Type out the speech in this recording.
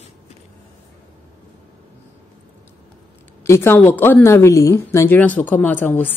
It can't work. Ordinarily, Nigerians will come out and will